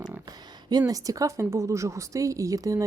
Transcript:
Він не стікав, він був дуже густий, і єдине,